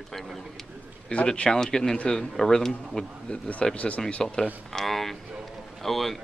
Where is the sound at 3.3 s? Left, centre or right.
Left.